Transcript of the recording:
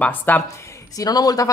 Basta. Sì, non ho molta